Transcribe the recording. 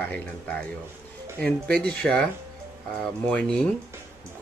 Bahay lang tayo. And pwede siya morning.